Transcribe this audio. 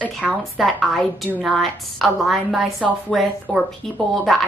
Accounts that I do not align myself with or people that I